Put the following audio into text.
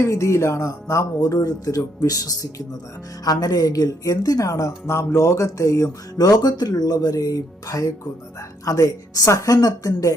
വിധിയിലാണ് നാം ഓരോരുത്തരും വിശ്വസിക്കുന്നത്. അങ്ങനെയെങ്കിൽ എന്തിനാണ് നാം ലോകത്തെയും ലോകത്തിലുള്ളവരെയും ഭയക്കുന്നത്? അതെ, സഹനത്തിന്റെ